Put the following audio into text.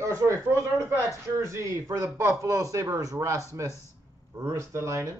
Frozen Artifacts jersey for the Buffalo Sabres, Rasmus Ristolainen.